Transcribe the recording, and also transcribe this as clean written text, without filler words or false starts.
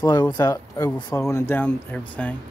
Flow without overflowing and down everything.